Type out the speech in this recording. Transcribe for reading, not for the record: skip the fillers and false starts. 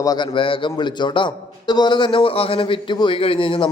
വേഗം വിളിച്ചോട്ടാ. അതുപോലെ തന്നെ വാഹനം വിറ്റ് പോയി കഴിഞ്ഞ് കഴിഞ്ഞാൽ.